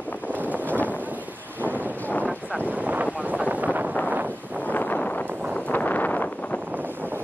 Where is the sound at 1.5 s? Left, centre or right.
Right.